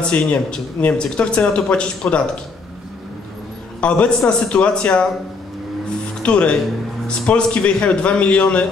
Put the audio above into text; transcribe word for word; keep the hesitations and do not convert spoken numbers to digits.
I Niemcy. Niemcy. Kto chce na to płacić podatki? A obecna sytuacja, w której z Polski wyjechały dwa miliony.